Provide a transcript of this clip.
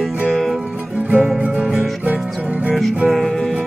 Von Geschlecht zu Geschlecht.